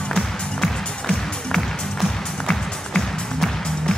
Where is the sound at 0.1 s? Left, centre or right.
Left.